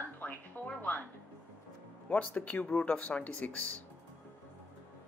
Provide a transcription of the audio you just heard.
1.41. What's the cube root of 76?